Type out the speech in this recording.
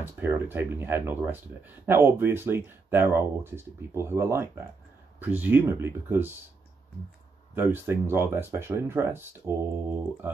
Periodic table in your head and all the rest of it. Now, obviously, there are autistic people who are like that, presumably because those things are their special interest, or